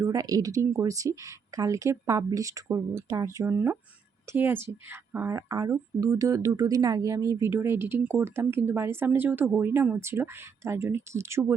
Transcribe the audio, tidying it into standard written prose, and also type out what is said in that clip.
ভিডিওটা এডিটিং করছি, কালকে পাবলিশ করব তার জন্য, ঠিক আছে। আর আরও দুটো দিন আগে আমি এই ভিডিওটা এডিটিং করতাম, কিন্তু বাড়ির সামনে যেহেতু হরিনাম হচ্ছিলো তার জন্য কিছু।